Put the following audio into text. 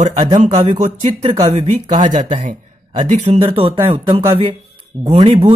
और अधम काव्य को चित्र काव्य भी कहा जाता है। अधिक सुंदर तो होता है उत्तम काव्य। गुणीभूत।